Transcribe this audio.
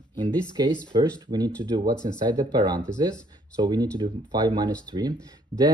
In this case, first we need to do what's inside the parentheses. So we need to do 5 minus 3. Then